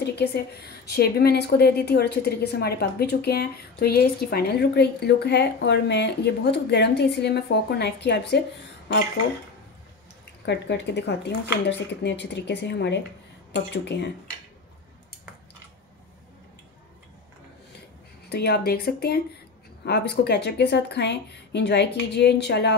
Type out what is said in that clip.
तरीके से शेप भी मैंने इसको दे दी थी और अच्छे तरीके से हमारे पक भी चुके हैं। तो ये इसकी फाइनल लुक है। और मैं ये बहुत गर्म थी इसलिए मैं फोर्क और नाइफ़ की हेल्प से आपको कट कट के दिखाती हूँ कि अंदर से कितने अच्छे तरीके से हमारे पक चुके हैं। तो ये आप देख सकते हैं। आप इसको केचप के साथ खाएं, एंजॉय कीजिए। इंशाल्लाह।